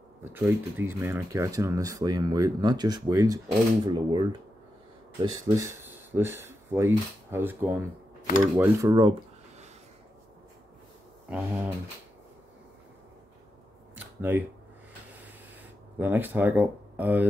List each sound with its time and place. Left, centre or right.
0.2 s speech: centre
11.2 s speech: centre
13.9 s a sound: centre
16.0 s speech: centre